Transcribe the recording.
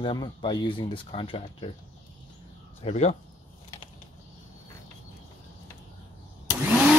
Them by using this contactor. So here we go.